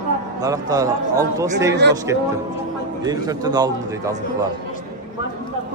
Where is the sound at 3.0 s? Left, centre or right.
Centre.